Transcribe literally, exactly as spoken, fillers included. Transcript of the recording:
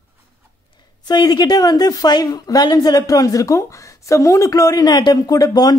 So இதுக்கிட்ட வந்து five valence electrons இருக்கும். So மூணு குளோரின் ஆட்டம் கூட பாண்ட்.